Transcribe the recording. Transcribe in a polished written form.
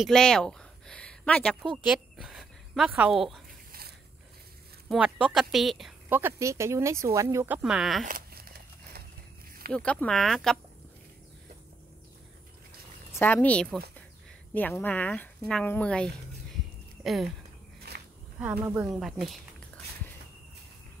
อีกแล้ว มาจากภูเก็ต มาเข้าหมวดปกติ ปกติก็อยู่ในสวน อยู่กับหมา อยู่กับหมากับสามีพุ้น เลี้ยงหมา นั่งเมื่อย พามาเบิ่งบัดนี้